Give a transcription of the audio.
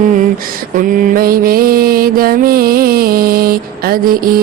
உண்மை வேதமே அது.